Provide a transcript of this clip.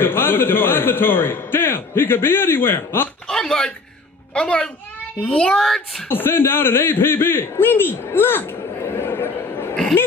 Depository. Damn, he could be anywhere. I'm like, what? I'll send out an APB. Wendy, look.